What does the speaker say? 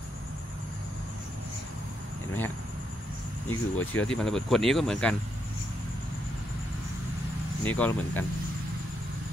เห็นไหมฮะ นี่คือหัวเชื้อที่มันระเบิดขวดนี้ก็เหมือนกัน นี่ก็เหมือนกัน